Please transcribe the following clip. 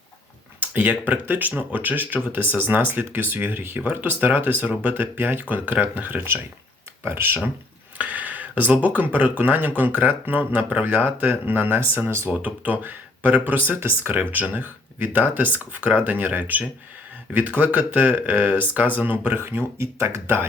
Як практично очищуватися з наслідків своїх гріхів, варто старатися робити 5 конкретних речей. Перше. З глибоким переконанням конкретно направляти нанесене зло, тобто перепросити скривджених, віддати вкрадені речі, відкликати сказану брехню і так далі.